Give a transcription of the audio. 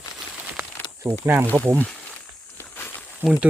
สูบน้ำครับผม มุนตุ